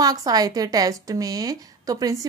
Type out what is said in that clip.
Marks आए थे test में, तो प्रिंसिपल।